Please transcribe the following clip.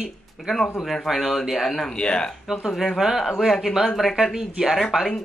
Ini kan waktu grand final DA6 kan? Waktu grand final gue yakin banget mereka nih GR-nya paling.